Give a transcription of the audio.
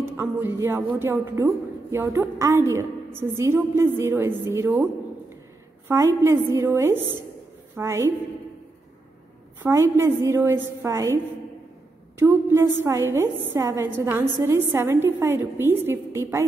Amulya, what you have to do? You have to add here. So 0 plus 0 is 0, 5 plus 0 is 5, 5 plus 0 is 5, 2 plus 5 is 7. So the answer is 75 rupees 50 paise.